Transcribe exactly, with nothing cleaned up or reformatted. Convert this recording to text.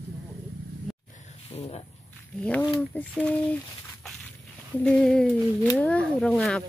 Enggak. Yo, apa sih? Lho, ya urung.